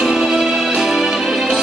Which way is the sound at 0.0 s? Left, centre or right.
Centre.